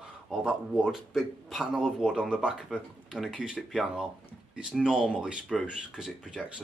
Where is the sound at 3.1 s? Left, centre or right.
Centre.